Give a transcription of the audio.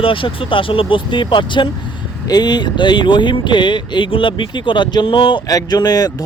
দর্শক শ্রোতা, আসলে বুঝতেই পারছেন এই রহিমকে এইগুলা বিক্রি করার জন্য একজনে।